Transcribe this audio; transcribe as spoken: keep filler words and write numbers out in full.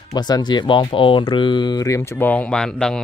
បើសិនជាបងប្អូនឬរៀមច្បងបានដឹង។